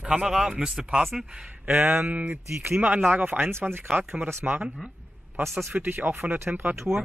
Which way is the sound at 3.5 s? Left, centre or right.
Right.